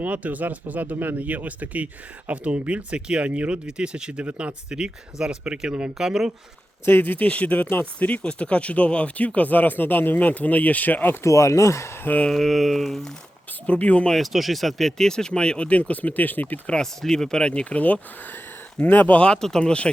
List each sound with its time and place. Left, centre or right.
0.0 s speech: right
4.7 s speech: centre
6.8 s speech: left
11.2 s speech: left
12.3 s a sound: centre
13.7 s speech: left
14.1 s speech: centre; by 16.6 s left
16.8 s speech: centre; by 18.0 s left
18.8 s speech: left
19.4 s speech: centre